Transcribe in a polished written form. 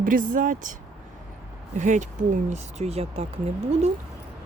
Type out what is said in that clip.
Обрізати геть повністю я так не буду.